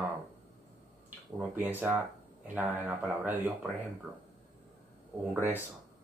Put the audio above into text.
Uno piensa en la palabra de Dios, por ejemplo, o un rezo.